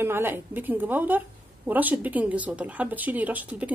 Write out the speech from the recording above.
معلقه baking powder ورشه baking soda. لو حابة تشيلي رشه ال baking.